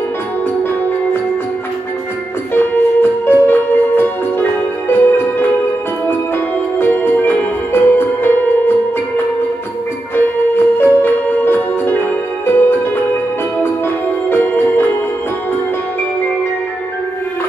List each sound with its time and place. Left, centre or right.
2.5 s music: left
6.8 s music: left
14.3 s music: left